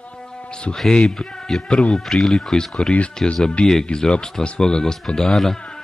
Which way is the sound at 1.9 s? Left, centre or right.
Centre.